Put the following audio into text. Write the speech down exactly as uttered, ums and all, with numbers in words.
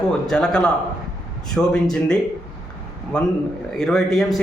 జలకళ శోభించింది. One ఇరవై TMC.